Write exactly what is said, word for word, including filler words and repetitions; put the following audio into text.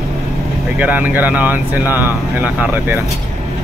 Hay gran, gran avance en la, en la carretera.